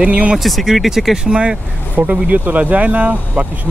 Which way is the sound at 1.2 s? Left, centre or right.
Centre.